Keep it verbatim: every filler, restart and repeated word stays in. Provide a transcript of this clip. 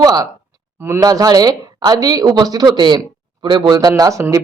मुन्ना झाळे आदी उपस्थित होते. पुढे बोलताना संदीप.